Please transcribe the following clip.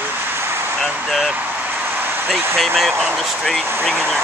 And they came out on the street ringing their